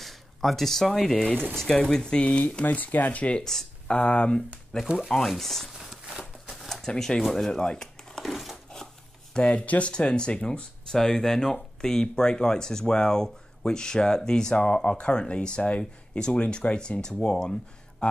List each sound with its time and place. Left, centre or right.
0.0 s speech: centre; by 2.6 s left
2.6 s speech: left
3.4 s a sound: centre
3.9 s speech: left
4.9 s speech: centre
5.7 s a sound: centre
6.5 s shuffling cards: centre
6.9 s speech: centre
7.3 s a sound: centre
8.3 s crumpling: centre
9.3 s speech: left